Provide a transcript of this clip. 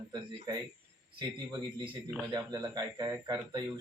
नंतर जे काही शेती बघितली, शेतीमध्ये आपल्याला काय काय करता येऊ.